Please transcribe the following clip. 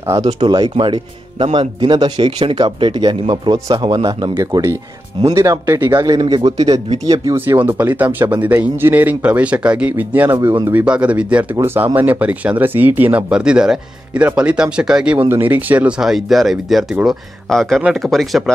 ಆದಷ್ಟು ಲೈಕ್ ಮಾಡಿ. ನಮ್ಮ ದಿನದ ಶೈಕ್ಷಣಿಕ ಅಪ್ಡೇಟ್ಗೆ ನಿಮ್ಮ ಪ್ರೋತ್ಸಾಹವನ್ನು ನಮಗೆ ಕೊಡಿ. ಮುಂದಿನ ಅಪ್ಡೇಟ್ ಈಗಾಗಲೇ ನಿಮಗೆ ಗೊತ್ತಿದೆ, ದ್ವಿತೀಯ PUCಯ ಒಂದು ಫಲಿತಾಂಶ ಬಂದಿದೆ. ಇಂಜಿನಿಯರಿಂಗ್ ಪ್ರವೇಶಕ್ಕಾಗಿ ವಿಜ್ಞಾನ ಒಂದು ವಿಭಾಗದ ವಿದ್ಯಾರ್ಥಿಗಳು ಸಾಮಾನ್ಯ ಪರೀಕ್ಷೆ ಅಂದರೆ CETಯನ್ನು ಬರೆದಿದ್ದಾರೆ. ಇದರ ಫಲಿತಾಂಶಕ್ಕಾಗಿ ಒಂದು ನಿರೀಕ್ಷೆಯಲ್ಲೂ ಸಹ ಇದ್ದಾರೆ ವಿದ್ಯಾರ್ಥಿಗಳು. ಕರ್ನಾಟಕ ಪರೀಕ್ಷಾ